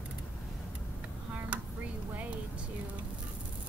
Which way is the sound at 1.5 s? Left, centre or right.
Centre.